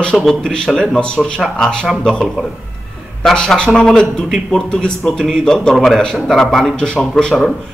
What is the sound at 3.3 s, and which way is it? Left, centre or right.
Speech, centre.